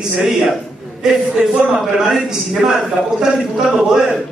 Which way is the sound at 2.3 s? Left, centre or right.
Centre.